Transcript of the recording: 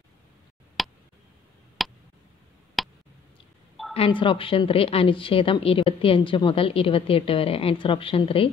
Answer option 3 അനുച്ഛേദം 25 മുതൽ 28 വരെ. Answer option 3.